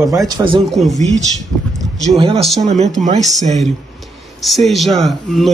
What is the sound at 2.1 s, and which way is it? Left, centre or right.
Speech, right.